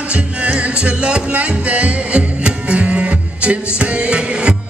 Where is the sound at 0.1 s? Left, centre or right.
Right.